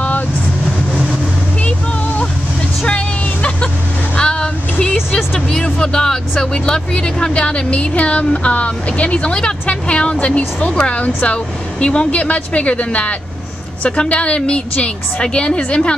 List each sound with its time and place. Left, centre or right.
1.6 s vehicle: left
4.2 s vehicle: centre
5.5 s speech: centre